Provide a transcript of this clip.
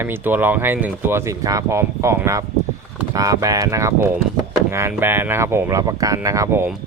มีตัวรองให้ 1 ตัวสินค้าพร้อมกล่องนะครับ ตาแบรนด์นะครับผม งานแบรนด์นะครับผมรับประกันนะครับผม